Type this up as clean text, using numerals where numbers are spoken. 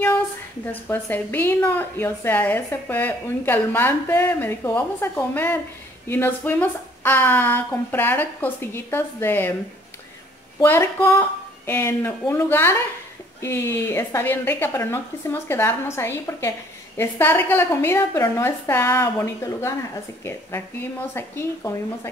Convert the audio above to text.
Después él vino y, o sea, ese fue un calmante. Me dijo: "Vamos a comer". Y nos fuimos a comprar costillitas de puerco en un lugar y está bien rica, pero no quisimos quedarnos ahí porque está rica la comida, pero no está bonito el lugar. Así que trajimos aquí, comimos aquí.